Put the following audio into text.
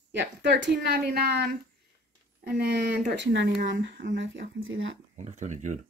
Yep, $13.99 and then $13.99. I don't know if y'all can see that. I wonder if they're any good.